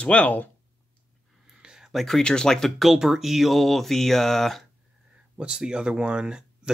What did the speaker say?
Well. Like creatures like the gulper eel, the, what's the other one? The